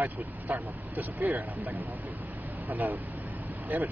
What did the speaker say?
Lights were starting to disappear, and I'm thinking, okay. And the image.